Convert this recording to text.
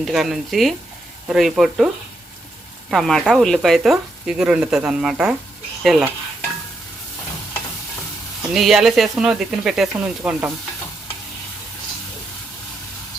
ఇంటికాడ నుంచి రొయ్య పొట్టు, టమాటా, ఉల్లిపాయతో ఇగురు వండుతుంది అనమాట. ఇలా అన్నీ ఇవాళ చేసుకుని దిక్కున పెట్టేసుకుని ఉంచుకుంటాం.